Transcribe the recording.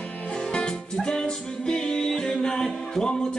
To dance with me tonight. One more time.